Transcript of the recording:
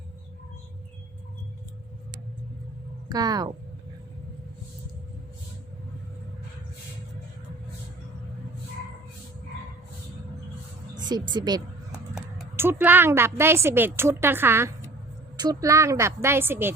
9 10 11 ชุดล่างดับได้11ชุดนะคะ ชุดล่างดับได้11